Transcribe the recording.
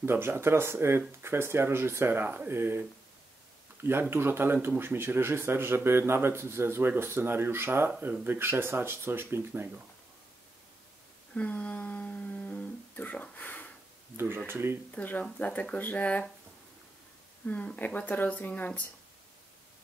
Dobrze, a teraz kwestia reżysera. Jak dużo talentu musi mieć reżyser, żeby nawet ze złego scenariusza wykrzesać coś pięknego? Dużo. Dużo, czyli... Dużo, dlatego że jakby to rozwinąć.